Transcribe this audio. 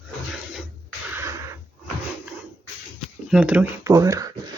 На другий поверх.